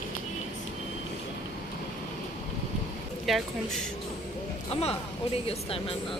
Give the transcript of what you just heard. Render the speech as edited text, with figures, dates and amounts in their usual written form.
Gel konuş. Ama orayı göstermem lazım.